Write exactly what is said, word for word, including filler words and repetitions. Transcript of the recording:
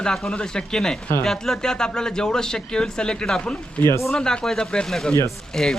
दाखवणं तर शक्य नाही. हा. त्यातलं त्यात आपल्याला जेवढं शक्य होईल सिलेक्टेड आपण Yes. पूर्ण दाखवायचा प्रयत्न करतो. Yes. हे.